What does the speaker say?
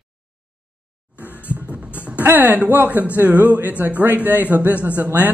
And welcome to It's a Great Day for Business Atlanta.